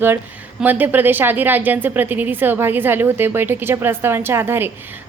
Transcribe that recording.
मध्य प्रदेश आदी राज्यांचे प्रतिनिधी सहभागी झाले होते. बैठकीच्या प्रस्तावांच्या आधारे.